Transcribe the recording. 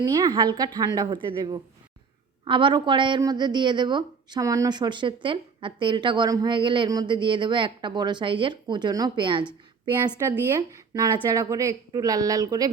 নিয়ে হালকা ঠান্ডা হতে দেব। আবারও কড়াইয়ের মধ্যে দিয়ে দেব সামান্য সর্ষের তেল। আর তেলটা গরম হয়ে গেলে এর মধ্যে দিয়ে দেবো একটা বড় সাইজের কুচনো পেঁয়াজ। পেঁয়াজটা দিয়ে নাড়াচাড়া করে একটু লাল লাল করে।